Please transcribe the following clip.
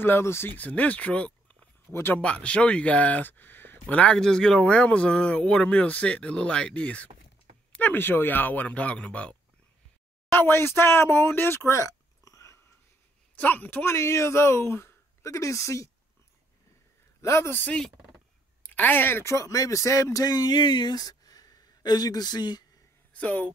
Leather seats in this truck, which I'm about to show you guys, when I can just get on Amazon and order me a set that look like this. Let me show y'all what I'm talking about. I waste time on this crap. Something 20 years old. Look at this seat. Leather seat. I had a truck maybe 17 years, as you can see. So